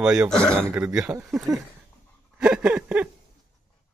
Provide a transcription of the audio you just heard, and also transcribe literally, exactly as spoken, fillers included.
भाई, ये परेशान कर दिया।